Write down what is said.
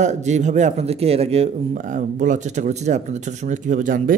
যেভাবে আপনাদেরকে এর আগে বলার চেষ্টা করেছি যে আপনাদের ছোটো সময় কীভাবে জানবে।